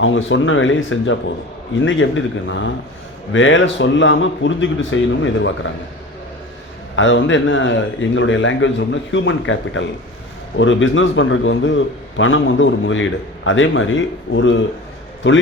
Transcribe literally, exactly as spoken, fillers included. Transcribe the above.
அவங்க சொன்ன வேலையை செஞ்சால் போதும். இன்றைக்கி எப்படி இருக்குன்னா, வேலை சொல்லாமல் புரிஞ்சுக்கிட்டு செய்யணும்னு எதிர்பார்க்குறாங்க. அதை வந்து என்ன எங்களுடைய லாங்குவேஜ் சொன்னால் ஹியூமன் கேபிட்டல். ஒரு பிஸ்னஸ் பண்ணுறதுக்கு வந்து பணம் வந்து ஒரு முதலீடு. அதே மாதிரி ஒரு தொழில்.